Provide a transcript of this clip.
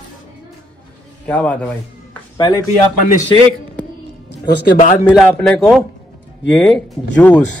क्या बात है भाई, पहले पिया अपन ने शेक, उसके बाद मिला अपने को ये जूस।